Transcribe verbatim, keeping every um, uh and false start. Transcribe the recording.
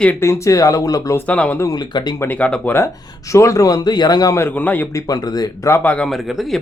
எட்டு இன்ச்சு அளவுள்ள ப்ளவுஸ் தான் நான் வந்து உங்களுக்கு கட்டிங் பண்ணி காட்ட போகிறேன். ஷோல்டர் வந்து இறங்காமல் இருக்குன்னா எப்படி பண்ணுறது, ட்ராப் ஆகாமல் இருக்கிறதுக்கு.